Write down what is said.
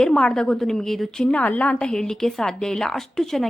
ಮಾಡಿದಾಗಂತೂ ನಿಮಗೆ ಇದು ಚಿನ್ನ ಅಲ್ಲ ಅಂತ ಹೇಳಲಿಕ್ಕೆ ಸಾಧ್ಯ ಇಲ್ಲ, ಅಷ್ಟು ಚೆನ್ನಾಗಿ.